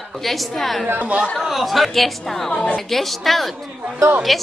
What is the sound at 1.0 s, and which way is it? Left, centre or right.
Speech, right.